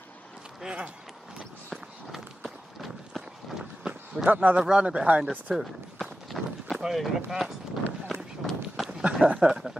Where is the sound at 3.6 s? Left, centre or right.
Centre.